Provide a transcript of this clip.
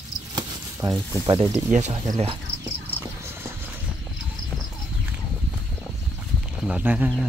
Pais, kuv pais de dib iab tso yog li. Los na,